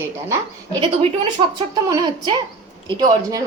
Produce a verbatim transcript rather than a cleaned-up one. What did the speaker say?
এটা না, এটা তুমি একটু মানে শক্ত শক্ত মনে হচ্ছে, এটা অরিজিনাল।